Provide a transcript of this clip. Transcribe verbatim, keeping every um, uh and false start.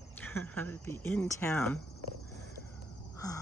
How to be in town.